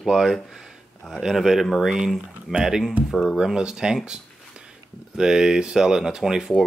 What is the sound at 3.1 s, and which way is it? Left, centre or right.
Speech, centre.